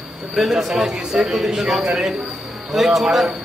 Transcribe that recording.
तो ट्रेलर इसको एक दो दिन में लॉन्च करें। तो एक छोटा।